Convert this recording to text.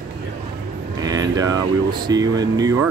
And we will see you in New York.